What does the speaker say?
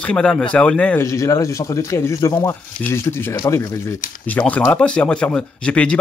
Tri, madame, c'est à Aulnay, j'ai l'adresse du centre de tri, elle est juste devant moi. Attendez, mais je vais rentrer dans la poste, c'est à moi de faire. J'ai payé 10